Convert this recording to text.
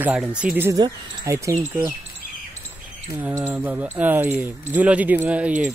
Garden. See, this is the, I think, ये zoology, ये।